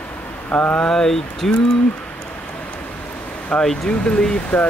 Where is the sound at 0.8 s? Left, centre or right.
Centre.